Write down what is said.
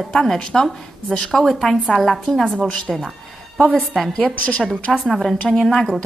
Taneczną ze Szkoły Tańca Latina z Wolsztyna. Po występie przyszedł czas na wręczenie nagród.